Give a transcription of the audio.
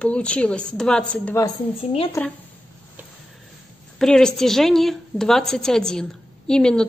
Получилось 22 сантиметра. При растяжении 21. Именно.